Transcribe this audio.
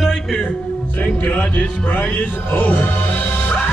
Nightmare. Thank God this ride is over.